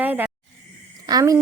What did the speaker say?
আমি।